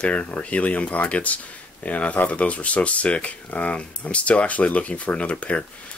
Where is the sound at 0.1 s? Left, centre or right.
Left.